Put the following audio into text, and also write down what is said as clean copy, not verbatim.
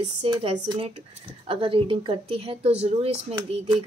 इससे रेजोनेट अगर रीडिंग करती है तो ज़रूर इसमें दी गई।